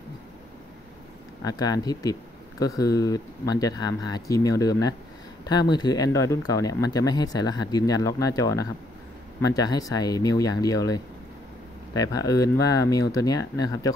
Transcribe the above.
อาการที่ติดก็คือมันจะถามหา Gmail เดิมนะ ถ้ามือถือ Android รุ่นเก่าเนี่ยมันจะไม่ให้ใส่รหัสยืนยันล็อกหน้าจอนะครับ มันจะให้ใส่เมลอย่างเดียวเลย แต่เผอิญว่าเมลตัวเนี้ยนะครับเจ้า